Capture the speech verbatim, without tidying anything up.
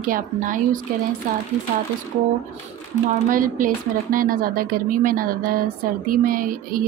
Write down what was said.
कि आप ना यूज़ करें। साथ ही साथ इसको नॉर्मल प्लेस में रखना है, ना ज़्यादा गर्मी में ना ज़्यादा सर्दी में। ये।